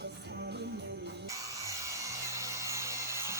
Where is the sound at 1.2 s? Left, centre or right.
Centre.